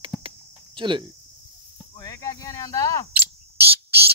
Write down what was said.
چلے۔ اوئے کیا کیا نے آندا؟